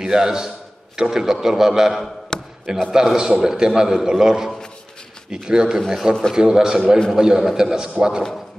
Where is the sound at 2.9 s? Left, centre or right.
Centre.